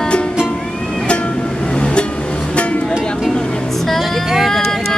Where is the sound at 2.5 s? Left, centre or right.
Left.